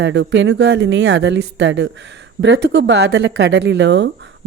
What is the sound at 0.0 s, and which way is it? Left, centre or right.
Speech, right.